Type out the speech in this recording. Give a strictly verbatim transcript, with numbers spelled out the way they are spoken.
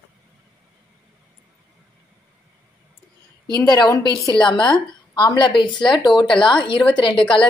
இந்த round beads இல்லாமல் ஆம்லா பீட்ஸில் டோட்டலாக இருபத்தி ரெண்டு கலர்.